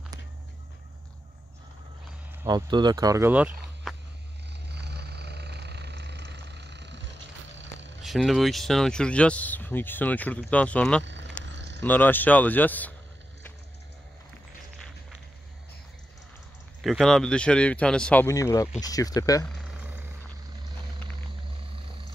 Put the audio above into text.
Altta da kargalar. Şimdi bu ikisini uçuracağız. Bu ikisini uçurduktan sonra bunları aşağı alacağız. Gökhan abi dışarıya bir tane sabuni bırakmış çift tepe.